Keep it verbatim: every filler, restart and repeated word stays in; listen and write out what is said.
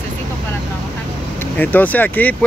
Necesito para trabajar. Entonces aquí pues.